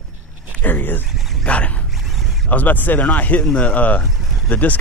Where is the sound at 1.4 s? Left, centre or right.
Left.